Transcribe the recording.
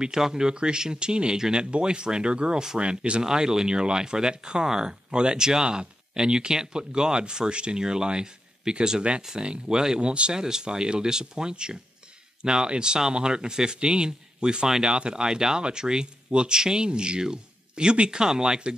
Be talking to a Christian teenager and that boyfriend or girlfriend is an idol in your life, or that car, or that job, and you can't put God first in your life because of that thing. Well, it won't satisfy you. It'll disappoint you. Now, in Psalm 115, we find out that idolatry will change you. You become like the